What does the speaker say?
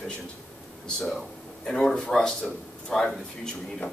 Efficient. And so, in order for us to thrive in the future, we need to